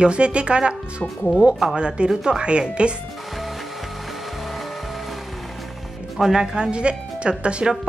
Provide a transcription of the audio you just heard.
寄せてからそこを泡立てると早いです。こんな感じでちょっと白っぽ